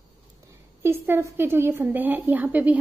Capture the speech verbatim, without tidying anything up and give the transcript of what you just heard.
इस तरफ के जो ये फंदे हैं यहाँ पे भी।